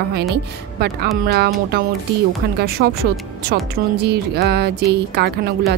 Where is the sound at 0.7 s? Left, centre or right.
Right.